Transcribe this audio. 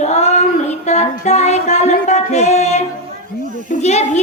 অমৃতত্বায় কল্পতে। যে।